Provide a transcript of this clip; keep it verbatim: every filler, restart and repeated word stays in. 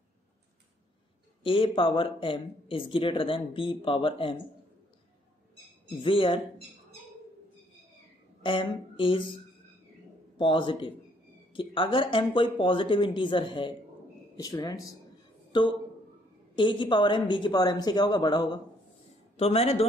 A power m is greater than b power m where m is positive, कि अगर m कोई positive integer है students तो a की power m b की पावर m से क्या होगा, बड़ा होगा। तो मैंने दोनों।